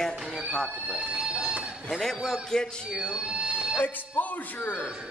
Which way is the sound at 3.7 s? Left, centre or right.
Left.